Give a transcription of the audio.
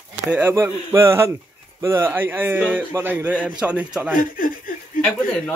Thế, bây giờ Hân, bây giờ anh bọn anh ở đây em chọn đi, chọn ai? Em có thể nói.